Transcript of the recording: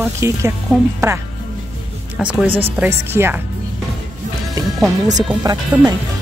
Aqui que é comprar as coisas para esquiar. Tem como você comprar aqui também.